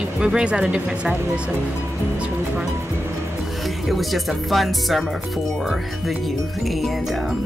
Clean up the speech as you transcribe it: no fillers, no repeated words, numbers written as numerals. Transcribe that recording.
It brings out a different side of yourself. It's really fun. It was just a fun summer for the youth, and